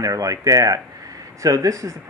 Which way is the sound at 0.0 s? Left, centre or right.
Right.